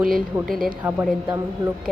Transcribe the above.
হোটেলের খাবারের দামগুলো।